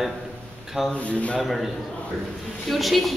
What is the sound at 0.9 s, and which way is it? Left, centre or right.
Speech, left.